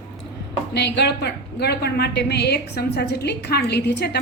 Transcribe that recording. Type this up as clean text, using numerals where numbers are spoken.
ને ગળપણ માટે મેં 1 ચમચા જેટલી ખાંડ લીધી છે.